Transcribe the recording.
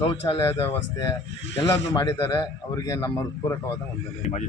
ಶೌಚಾಲಯದ ವ್ಯವಸ್ಥೆ ಎಲ್ಲದನ್ನು ಮಾಡಿದ್ದಾರೆ. ಅವರಿಗೆ ನಮ್ಮ ಹೃತ್ಪೂರ್ವಕವಾದ ವಂದನೆ. ಮಾಜಿ.